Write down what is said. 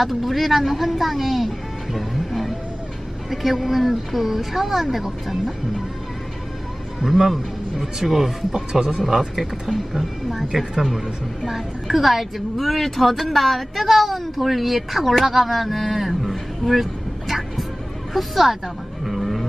나도 물이라면 환장해. 그래. 어. 근데 계곡은 그 샤워하는 데가 없지 않나? 물만 묻히고 흠뻑 젖어서 나와도 깨끗하니까. 맞아. 깨끗한 물에서. 맞아. 그거 알지? 물 젖은 다음에 뜨거운 돌 위에 탁 올라가면은 물 쫙 흡수하잖아.